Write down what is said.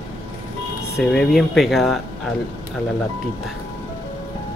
Se ve bien pegada a la latita.